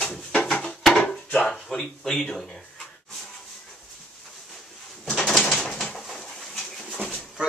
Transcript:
John, what are you doing here?